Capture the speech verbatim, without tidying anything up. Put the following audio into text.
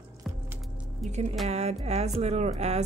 You can add as little or as